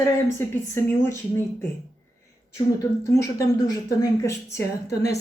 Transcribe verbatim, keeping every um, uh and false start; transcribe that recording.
Стараємося під самі очі не йти. Чому? Тому що там дуже тоненька ж ця тонесенька.